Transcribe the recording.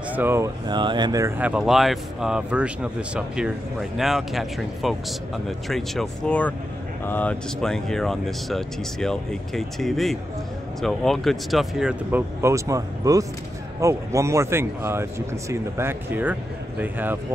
So, and they have a live version of this up here right now, capturing folks on the trade show floor, displaying here on this TCL 8K TV. So all good stuff here at the Bosma booth. Oh, one more thing, as you can see in the back here, they have